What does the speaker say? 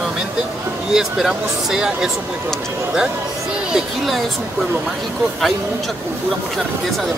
Nuevamente, y esperamos sea eso muy pronto, ¿verdad? Sí. Tequila es un pueblo mágico, hay mucha cultura, mucha riqueza.